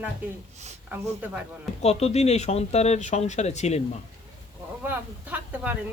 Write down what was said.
নাকি আমি বলতে পারবো না। কতদিন এই সন্তানের সংসারে ছিলেন মা? ও বাপ থাকতে পারেনি।